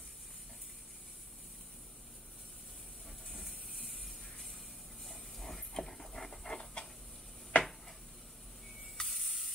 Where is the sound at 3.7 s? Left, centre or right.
Centre.